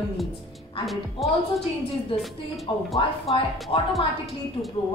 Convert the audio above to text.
Needs. And it also changes the state of Wi-Fi automatically to provide.